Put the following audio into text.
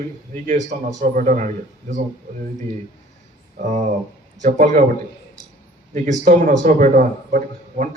నీకే ఇస్తాం నర్సరావుపేట అని అడిగారు. నిజం ఇది చెప్పాలి కాబట్టి నీకు ఇస్తాము నర్సరావుపేట అని. But one.